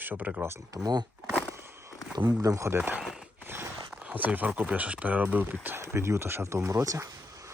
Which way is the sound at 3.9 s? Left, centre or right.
Centre.